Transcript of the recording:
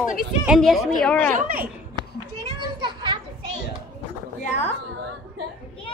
And yes, we are out. Show me. Yeah?